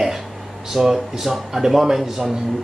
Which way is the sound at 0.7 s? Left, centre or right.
Centre.